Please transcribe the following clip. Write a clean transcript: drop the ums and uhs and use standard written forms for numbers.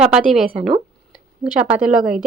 చపాతీ వేసాను. చపాతీలోకి అయితే.